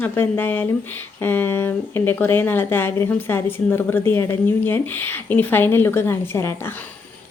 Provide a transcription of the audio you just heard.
അപ്പോൾ എന്തായാലും എന്റെ കുറേ നാളത്തെ ആഗ്രഹം സാധിച്ച് നിർവൃതി അടഞ്ഞു ഞാൻ. ഇനി ഫൈനൽ ലുക്ക് കാണിച്ചു തരാം കേട്ടോ.